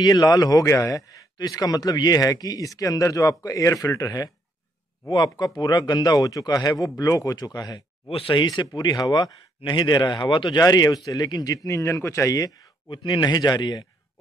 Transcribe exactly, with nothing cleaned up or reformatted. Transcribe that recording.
ये लाल हो गया है तो इसका मतलब ये है कि इसके अंदर जो आपका एयर फिल्टर है वो आपका पूरा गंदा हो चुका है, वो ब्लॉक हो चुका है, वो सही से पूरी हवा नहीं दे रहा है। हवा तो जा रही है उससे, लेकिन जितनी इंजन को चाहिए उतनी नहीं जा रही है।